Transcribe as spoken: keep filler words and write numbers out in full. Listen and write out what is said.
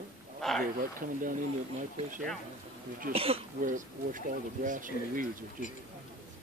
Right coming down into my place there, it was just where it washed all the grass and the weeds. It was just.